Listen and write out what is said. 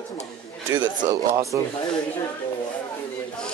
Dude, that's so awesome.